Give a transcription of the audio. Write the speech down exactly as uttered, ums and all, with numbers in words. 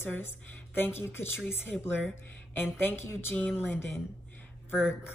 Thank you, Catrice Hibbler, and thank you, Jean Linden, for